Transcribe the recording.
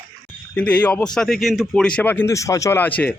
কিন্তু এই অবস্থাতে কিন্তু পরিষেবা কিন্তু সচল আছে।